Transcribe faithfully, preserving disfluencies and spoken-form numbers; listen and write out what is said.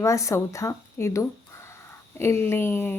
ಸೌಧ ಇದು. ಇಲ್ಲಿ.